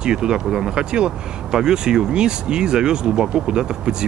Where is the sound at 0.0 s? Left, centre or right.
Centre.